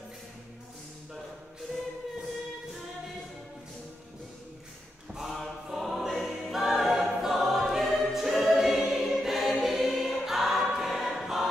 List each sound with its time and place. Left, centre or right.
5.1 s choir: centre